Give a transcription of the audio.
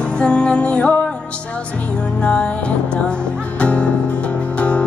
Something in the orange tells me you're not done.